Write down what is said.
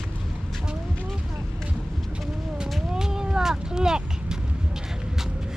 Neck.